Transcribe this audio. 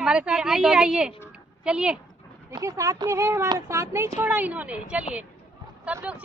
हमारे साथ आइए आइए, चलिए देखिए साथ में है, हमारे साथ नहीं छोड़ा इन्होंने। चलिए सब लोग।